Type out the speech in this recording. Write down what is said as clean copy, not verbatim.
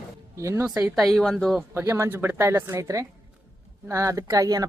ಇನ್ನೂ ಸಹಿತ ಈ ಒಂದು ಹೊಗೆ ಮಂಜು ಬಿಡ್ತಾ ಇಲ್ಲ ಸ್ನೇಹಿತರೆ. ನಾನು ಅದಕ್ಕಾಗಿ ಏನಪ್ಪ.